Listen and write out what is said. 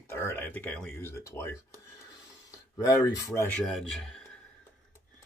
Third. I think I only used it twice. Very fresh edge.